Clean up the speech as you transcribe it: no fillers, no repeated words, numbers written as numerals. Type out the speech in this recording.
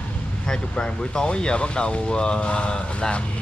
20 đoàn buổi tối giờ bắt đầu làm.